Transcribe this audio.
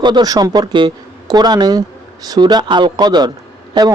কদর সম্পর্কে কোরআনে সূরা আল কদর এবং